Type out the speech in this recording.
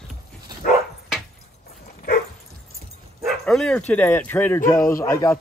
Earlier today at Trader Joe's, I got